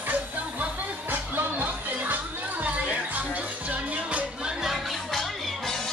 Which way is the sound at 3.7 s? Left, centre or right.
Right.